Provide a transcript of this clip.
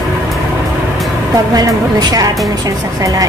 Pag malambot na siya, atin na siyang sasalain.